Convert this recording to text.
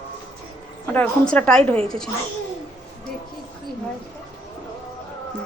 ওটা ঘুমসিটা টাইট হয়ে গেছে। দেখি কি হয়।